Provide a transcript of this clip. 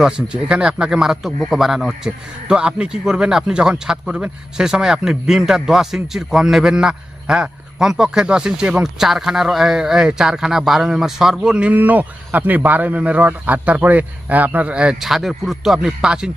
10 ইঞ্চি। এখানে আপনাকে মারাত্মক বোকা বানানো হচ্ছে। তো আপনি কি করবেন, আপনি যখন ছাদ করবেন সেই সময় আপনি বিমটা 10 ইঞ্চির কম নেবেন না, হ্যাঁ, কমপক্ষে 10 ইঞ্চি এবং চারখানা 12 mm সর্বনিম্ন আপনি 12 mm রড। আর তারপরে আপনার ছাদের পুরুত্ব আপনি 5 ইঞ্চি।